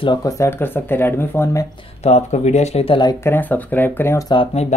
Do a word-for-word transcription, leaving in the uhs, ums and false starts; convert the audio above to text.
Lock को set कर सकते हैं रेडमी फ़ोन में। तो आपको वीडियो अच्छी लगी तो लाइक करें, सब्सक्राइब करें और साथ में।